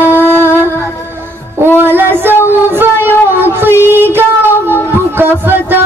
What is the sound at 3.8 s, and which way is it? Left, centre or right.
Music, right.